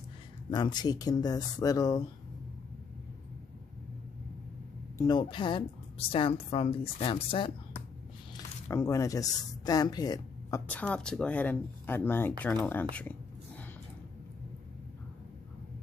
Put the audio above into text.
Now I'm taking this little notepad stamp from the stamp set. I'm going to just stamp it up top to go ahead and add my journal entry.